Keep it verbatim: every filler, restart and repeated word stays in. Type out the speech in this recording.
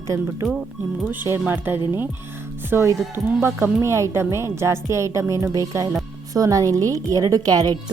ಅಂದ್ಬಿಟ್ಟು ನಿಮಗೂ ಶೇರ್ ಮಾಡ್ತಾಯಿದ್ದೀನಿ. ಸೊ ಇದು ತುಂಬ ಕಮ್ಮಿ ಐಟಮೇ, ಜಾಸ್ತಿ ಐಟಮ್ ಏನು ಬೇಕಾಗಿಲ್ಲ. ಸೊ ನಾನಿಲ್ಲಿ ಎರಡು ಕ್ಯಾರೆಟು.